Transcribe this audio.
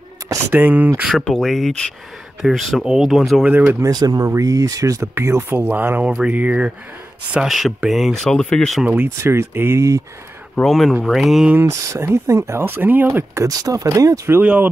Sting, Triple H. There's some old ones over there with Miz and Maryse. Here's the beautiful Lana over here. Sasha Banks. All the figures from Elite Series 80. Roman Reigns. Anything else? Any other good stuff? I think that's really all.